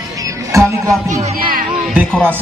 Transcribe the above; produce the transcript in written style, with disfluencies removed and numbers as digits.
Kaligrafi, dekorasi.